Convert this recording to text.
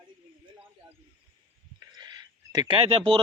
ते काय त्या पोरं.